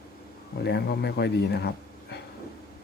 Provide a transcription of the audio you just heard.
หัวเลี้ยงก็ไม่ค่อยดีนะครับ